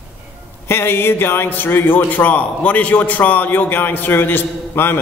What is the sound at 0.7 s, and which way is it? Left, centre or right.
A man's voice, left.